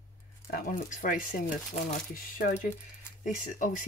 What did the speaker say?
That one looks very similar to the one I just showed you. This is obviously